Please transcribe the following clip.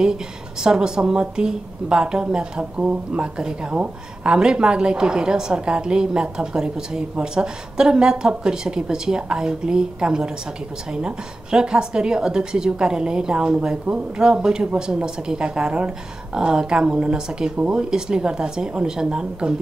सर्वसम्मतिबाट म्याद थपको माग गरेका हौँ। हाम्रै मागलाई टेकेर सरकारले म्याद थप गरेको छ एक वर्ष, तर म्याद थप गरिसकेपछि आयोगले काम गर्न सकेको छैन र खास गरी अध्यक्षज्यू कार्यालय नआउनु भएको र बैठक बस्न नसकेका कारण काम हुन नसकेको हो। यसले गर्दा चाहिँ अनुसन्धान गम्भीर।